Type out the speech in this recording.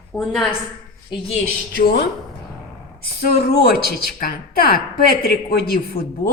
У нас є що? Сорочечка. Так, Петрик одів футболку.